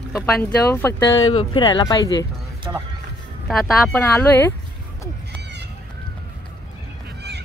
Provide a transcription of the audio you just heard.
पप्पांचं फक्त फिरायला पाहिजे. तर आता आपण आलोय.